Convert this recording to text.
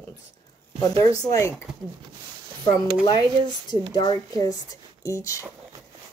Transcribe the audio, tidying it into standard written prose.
But there's like from lightest to darkest each.